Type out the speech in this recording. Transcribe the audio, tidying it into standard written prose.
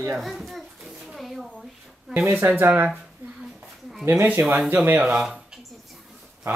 一样。没有我选。妹妹3张啊。妹妹选完你就没有了。好。